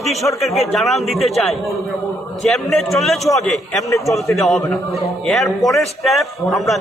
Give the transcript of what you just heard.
মোদী সরকারকে জানান দিতে চাই, যেমনে চলেছ আগে এমনি চলতে দেওয়া হবে না। এর পরের স্টেপ আমরা।